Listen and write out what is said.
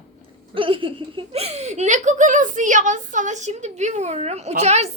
Ne kokunusu ya, sana şimdi bir vururum uçarsın.